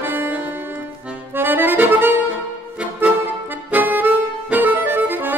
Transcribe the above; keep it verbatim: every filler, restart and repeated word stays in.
(no speech)